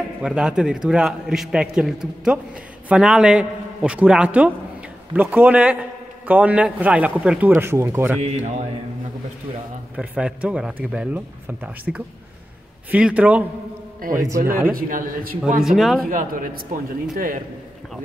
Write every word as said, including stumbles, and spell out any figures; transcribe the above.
Guardate, addirittura rispecchia nel tutto. Fanale oscurato, bloccone con, cos'hai, la copertura su ancora? Sì, no, è una copertura. Perfetto, guardate che bello, fantastico. Filtro Eh, originale. Quello è originale del cinquanta, originale. Modificato, red sponge all'interno.